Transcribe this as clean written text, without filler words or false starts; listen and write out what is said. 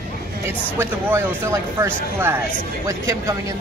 It's with the Royals, they're like first class. With Kim coming in.